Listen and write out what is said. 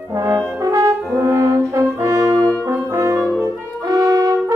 (no speech)